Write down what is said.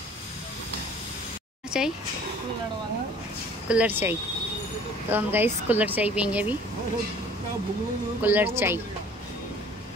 चाय, कुल्हड़ चाय। तो हम गाइस कुल्हड़ चाय पियेंगे अभी, कुल्हड़ चाय।